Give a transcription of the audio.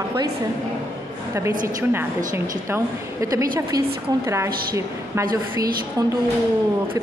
Coisa? Também sentiu nada, gente. Então, eu também já fiz esse contraste, mas eu fiz quando fui.